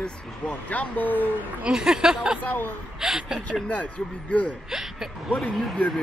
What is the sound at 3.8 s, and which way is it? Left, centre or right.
Speech, left.